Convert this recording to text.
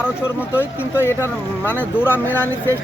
1200-র মতোই, কিন্তু এটার মানে জোড়া মেলানি।